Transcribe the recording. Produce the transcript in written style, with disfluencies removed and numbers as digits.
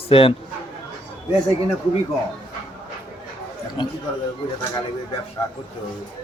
বেচা কিনা খুবই কম। এখন কি করা যাবে, বসে থাকা লাগবে, ব্যবসা করতে হবে।